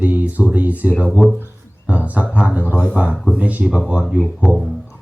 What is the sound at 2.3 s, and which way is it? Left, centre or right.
Speech, right.